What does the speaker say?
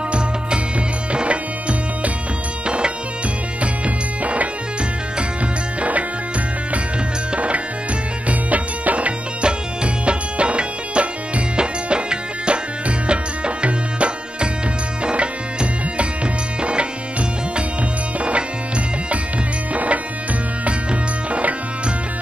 (no speech)